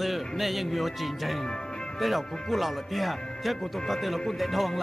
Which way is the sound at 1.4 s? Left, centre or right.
Centre.